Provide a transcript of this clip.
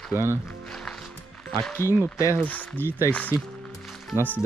Bacana. Aqui no Terras de Itaici, na cidade.